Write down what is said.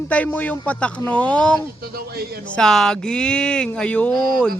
Hintay mo yung patak nung saging. Ayun.